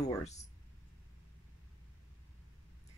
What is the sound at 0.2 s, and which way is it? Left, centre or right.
Speech, left.